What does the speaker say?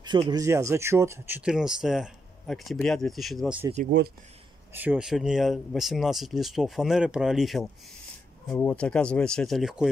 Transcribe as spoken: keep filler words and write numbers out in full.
Все, друзья, зачет, четырнадцатое октября две тысячи двадцать третий год. Все, сегодня я восемнадцать листов фанеры проолифил. Вот, оказывается, это легко.